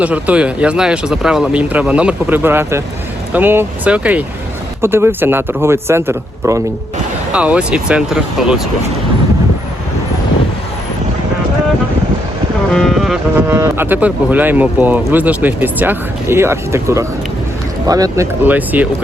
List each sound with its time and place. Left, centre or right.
0.0 s speech: right
1.5 s a man's voice: right
2.3 s speech: right
3.8 s a man's voice: right
4.8 s a man's voice: right
7.3 s speech: centre
13.5 s speech: right
14.0 s speech: right
16.3 s a man's voice: right
17.8 s speech: right
18.4 s a man's voice: right